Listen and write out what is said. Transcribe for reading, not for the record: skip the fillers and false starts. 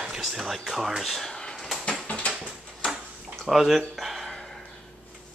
I guess they like cars. Closet.